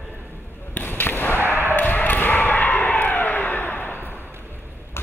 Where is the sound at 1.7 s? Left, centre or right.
Left.